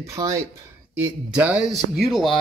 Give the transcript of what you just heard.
Pipe, it does utilize